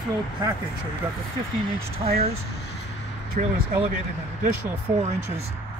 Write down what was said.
Off-road package. So we've got the 15-inch tires. Trailer is elevated an additional 4 inches.